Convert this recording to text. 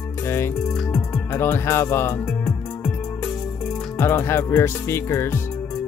Okay, I don't have rear speakers.